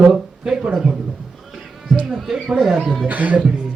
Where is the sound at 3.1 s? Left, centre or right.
Right.